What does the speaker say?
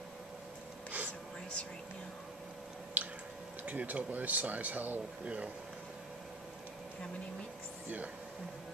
Piece of rice right now. Can you tell by size how, you know? How many weeks? Yeah.